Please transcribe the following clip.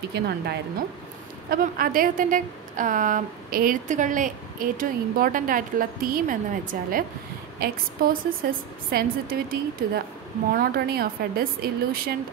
പ്പിക്കുന്നുണ്ടായിരുന്നു. അപ്പം അദ്ദേഹത്തിന്റെ എഴുത്തുകളിലെ ഏറ്റവും ഇമ്പോർട്ടന്റ് ആയിട്ടുള്ള തീം എന്ന് വെച്ചാൽ exposes his sensitivity to the monotony of a disillusioned.